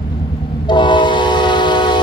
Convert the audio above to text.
(no speech)